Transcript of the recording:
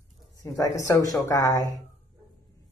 Seems like a social guy.